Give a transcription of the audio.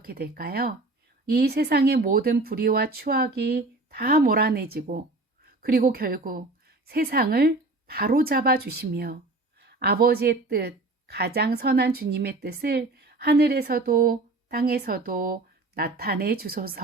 될까요? 이 세상의 모든 불의와 추악이 다 몰아내지고 그리고 결국 세상을 바로잡아 주시며 아버지의 뜻, 가장 선한 주님의 뜻을 하늘에서도 땅에서도 나타내 주소서.